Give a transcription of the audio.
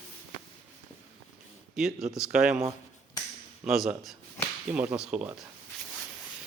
І затискаємо назад. І можна сховати.